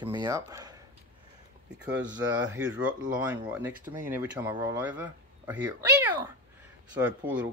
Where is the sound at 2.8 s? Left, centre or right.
Centre.